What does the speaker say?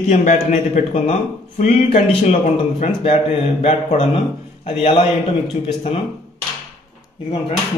Lithium బ్యాటరీని అయితే పెట్టుకుందాం. ఫుల్ కండిషన్లో ఉంటుంది ఫ్రెండ్స్ బ్యాట్ కూడాను. అది ఎలా ఏంటో మీకు చూపిస్తాను. ఇదిగోండి ఫ్రెండ్స్.